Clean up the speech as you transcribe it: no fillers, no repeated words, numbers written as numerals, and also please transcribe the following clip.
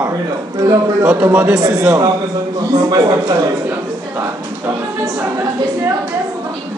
Perdão. Pode tomar decisão. Estava pensando de uma forma mais capitalista. Tá, então.